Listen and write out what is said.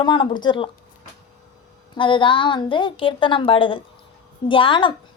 பெருமானை பிடிச்சிடலாம். அதுதான் வந்து கீர்த்தனம் பாடுதல். தியானம்.